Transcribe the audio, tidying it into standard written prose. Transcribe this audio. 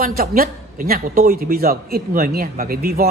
Quan trọng nhất, cái nhạc của tôi thì bây giờ ít người nghe và cái Vivo.